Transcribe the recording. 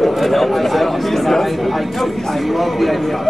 I love the idea.